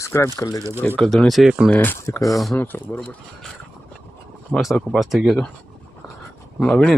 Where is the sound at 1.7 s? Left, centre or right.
Left.